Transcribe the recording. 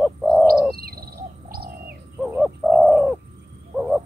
(no speech)